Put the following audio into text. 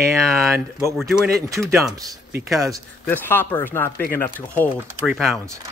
But we're doing it in 2 dumps because this hopper is not big enough to hold 3 pounds.